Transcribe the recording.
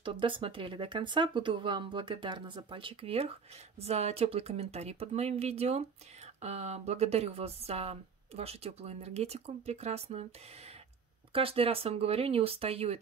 Что досмотрели до конца. Буду вам благодарна за пальчик вверх, за теплый комментарий под моим видео. Благодарю вас за вашу теплую энергетику прекрасную. Каждый раз вам говорю, не устаю.